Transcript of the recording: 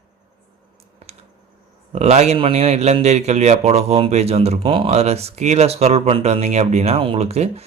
Login பண்ணிங்கன்னா இல்லம் தேடி கல்வி ஆப்போட ஹோம் பேஜ் வந்திருக்கும். அதில் கீழே ஸ்க்ரோல் பண்ணிட்டு வந்தீங்க அப்படின்னா உங்களுக்கு